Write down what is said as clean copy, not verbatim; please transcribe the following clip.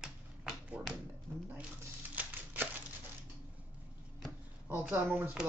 Corban Knight. All-time moments for the